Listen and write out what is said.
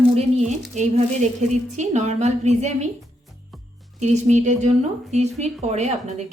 মুড়ে নিয়ে এইভাবে রেখে দিচ্ছি নর্মাল ফ্রিজে আমি 30 মিনিটের জন্য। 30 মিনিট পরে আপনাদেরকে।